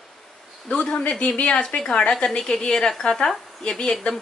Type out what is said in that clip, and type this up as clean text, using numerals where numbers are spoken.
दूध हमने धीमी आंच पे गाढ़ा करने के लिए रखा था, ये भी एकदम।